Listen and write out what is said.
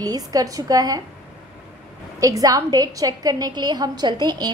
Release कर चुका है। Exam date check करने के लिए हम चलते हैं।